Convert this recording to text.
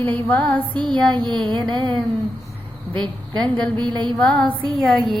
விலைவாசியாய் ஏற, வெட்கங்கள் விலைவாசியாய்.